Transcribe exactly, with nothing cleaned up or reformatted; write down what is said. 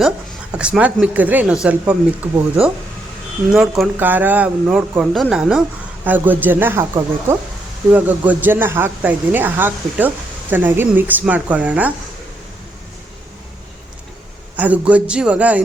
ಅಕಸ್ಮಾತ್ ಮಿಕ್ಕಿದ್ರೆ ಇನ್ನೊಂದು ಸ್ವಲ್ಪ ಮಿಕ್ಕಬಹುದು. ನೋಡ್ಕೊಂಡು, ಖಾರ ನೋಡಿಕೊಂಡು ನಾನು ಆ ಗೊಜ್ಜನ್ನು ಹಾಕ್ಕೋಬೇಕು. ಇವಾಗ ಗೊಜ್ಜನ್ನು ಹಾಕ್ತಾಯಿದ್ದೀನಿ. ಹಾಕಿಬಿಟ್ಟು ಚೆನ್ನಾಗಿ ಮಿಕ್ಸ್ ಮಾಡ್ಕೊಳ್ಳೋಣ. ಅದು ಗೊಜ್ಜು ಇವಾಗ.